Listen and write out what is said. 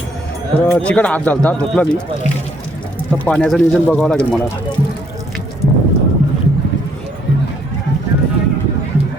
तर चिकट हात झालता, धुतला मी. तर पाण्याचं नियोजन बघावं लागेल मला.